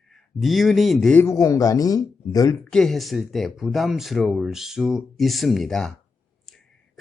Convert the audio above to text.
니은의 내부 공간이 넓게 했을 때 부담스러울 수 있습니다.